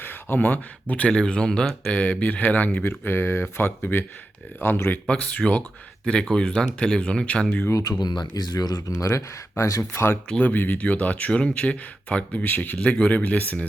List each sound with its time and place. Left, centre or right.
0.0 s speech: left
5.0 s speech: centre
7.7 s speech: left
7.9 s speech: left
9.9 s speech: left
10.2 s speech: centre